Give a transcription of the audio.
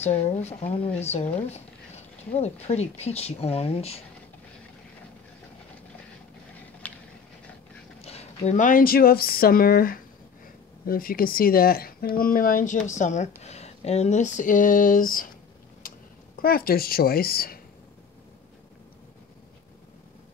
Reserve, on reserve. It's a really pretty peachy orange. Reminds you of summer. I don't know if you can see that. It reminds you of summer. And this is Crafter's Choice.